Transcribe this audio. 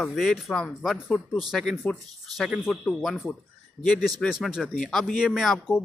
Weight from one foot to second foot, second foot to one foot, ये displacement रहती हैं। अब ये मैं आपको